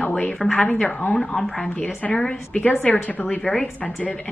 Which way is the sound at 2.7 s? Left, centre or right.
Left.